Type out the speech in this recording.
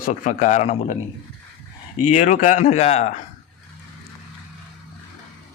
సూక్ష్మ కారణములని. ఎరుక అనగా.